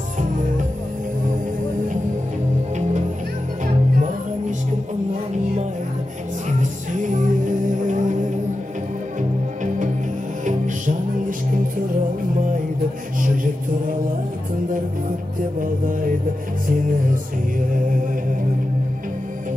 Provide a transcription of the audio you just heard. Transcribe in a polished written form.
Маған ешкім ұнамайды, сені сүйем. Жаның ешкім тұра алмайды, жүрек тұра алатындар көптеп алдайды, сені сүйем.